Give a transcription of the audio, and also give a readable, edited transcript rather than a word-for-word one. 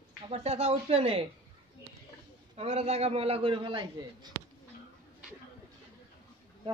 আবার চেঁচা উঠবে নে, আমার জায়গা ময়লা করে ফেলাইছে।